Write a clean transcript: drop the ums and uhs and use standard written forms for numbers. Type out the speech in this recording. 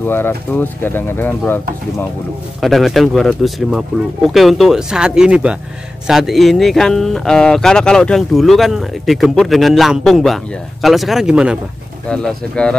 200, kadang-kadang 250. Kadang-kadang 250. Oke, untuk saat ini, Pak. Saat ini kan kalau yang dulu kan digempur dengan Lampung, Pak. Ya. Kalau sekarang gimana, Pak? Kalau sekarang